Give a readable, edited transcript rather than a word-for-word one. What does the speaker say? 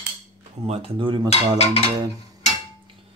Kumna tandoori masala inde.